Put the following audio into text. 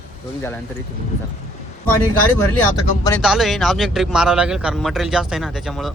Loading झाल्यानंतर इथे बघू चला. आणि गाडी भरली, आता कंपनीत आलोय आणि अजून एक ट्रिप मारावं लागेल, कारण मटेरियल जास्त आहे ना त्याच्यामुळं.